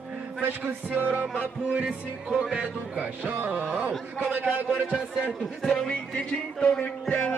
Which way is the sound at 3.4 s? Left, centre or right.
Right.